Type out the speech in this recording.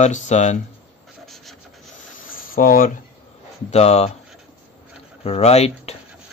Person for the right.